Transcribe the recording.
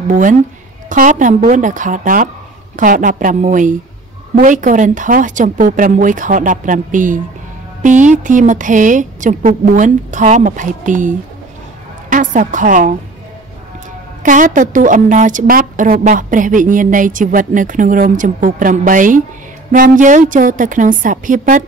4ខ9ដល់ខ10ខ16 1កូរិនថូសជំពូក6ខ17 2ធីម៉ូថេជំពូក4ខ22។ អក្សរខការទទួលអំណរច្បាប់របស់ព្រះវិញ្ញាណនៃជីវិតនៅក្នុងរ៉ូមជំពូក8នាំយើងចូលទៅក្នុងសភាពពិត។